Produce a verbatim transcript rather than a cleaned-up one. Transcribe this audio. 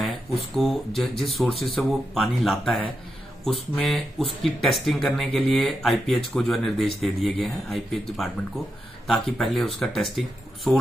है उसको जिस सोर्सेज से वो पानी लाता है उसमें उसकी टेस्टिंग करने के लिए I P H को जो है निर्देश दे दिए गए हैं, I P H department को, ताकि पहले उसका टेस्टिंग सोर्स।